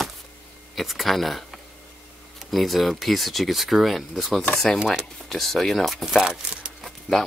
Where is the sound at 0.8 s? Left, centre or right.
Centre.